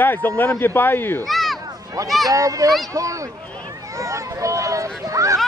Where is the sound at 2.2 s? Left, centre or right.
Right.